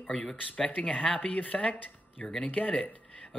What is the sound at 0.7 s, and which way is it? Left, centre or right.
Speech, left.